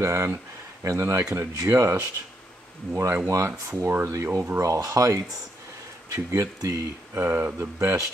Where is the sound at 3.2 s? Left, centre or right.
Right.